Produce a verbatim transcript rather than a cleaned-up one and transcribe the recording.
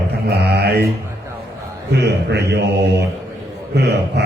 ทั้งหลาย เพื่อประโยชน์ เพื่อความ